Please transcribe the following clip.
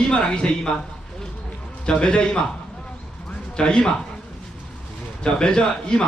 2만 안 계세요, 2만. 자, 매자 2만. 자, 2만. 자, 매자 2만.